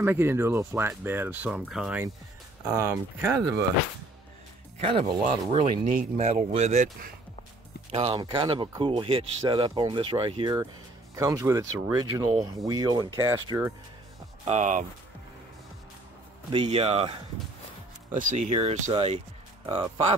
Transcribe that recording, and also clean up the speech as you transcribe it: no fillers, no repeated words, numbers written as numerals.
Make it into a little flatbed of some kind. Kind of a lot of really neat metal with it. Kind of a cool hitch setup on this right here. Comes with its original wheel and caster. Let's see here, is a 5.